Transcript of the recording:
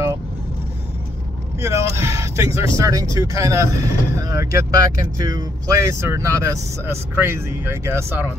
You know, things are starting to kind of get back into place, or not as crazy, I guess. I don't